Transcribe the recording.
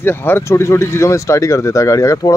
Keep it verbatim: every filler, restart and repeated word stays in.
ये हर छोटी छोटी चीज़ों में स्टार्ट ही कर देता है गाड़ी। अगर थोड़ा।